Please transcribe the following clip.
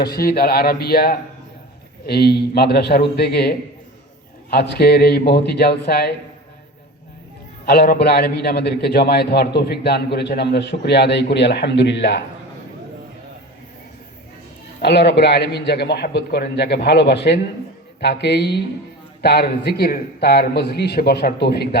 Rashid Al Arabiya এই মাদ্রাসার উদ্যোগে আজকের এই মহতি জালসায় আল্লাহ রাব্বুল আলামিন আমাদেরকে জমায়েত হওয়ার তৌফিক দান করেছেন। আমরা শুকরিয়া আদায় করি, আলহামদুলিল্লাহ। আল্লাহ রাব্বুল আলামিন যাকে মহাব্বত করেন, যাকে ভালোবাসেন, তাকেই তার জিকির, তার মজলিসে বসার তৌফিক দান।